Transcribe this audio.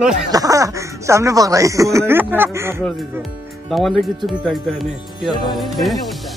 সামনে পকড়াই। কাপড় দিত। দামানরে কিচ্ছু দিতা দিতা এনে। হ্যাঁ?